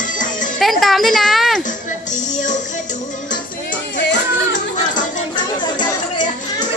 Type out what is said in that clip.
เต้นตามด้วยนะ